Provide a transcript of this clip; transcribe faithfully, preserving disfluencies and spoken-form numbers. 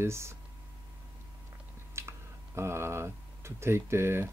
Is uh, to take the